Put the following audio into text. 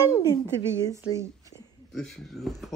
Pretending to be asleep. This is a